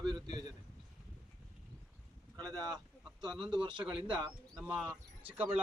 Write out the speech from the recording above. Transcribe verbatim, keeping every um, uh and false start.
ಅಭಿವೃದ್ಧಿ ಯೋಜನೆ ಕಳೆದ ಹತ್ತು ಹನ್ನೊಂದು ವರ್ಷಗಳಿಂದ ನಮ್ಮ ಚಿಕ್ಕಬಳ್ಳಾಪುರ.